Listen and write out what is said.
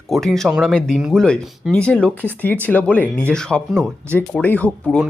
কঠিন সংগ্রামের দিনগুলোয় নিজের লক্ষ্যে স্থির ছিল বলে নিজের স্বপ্ন যে করেই হোক পূরণ।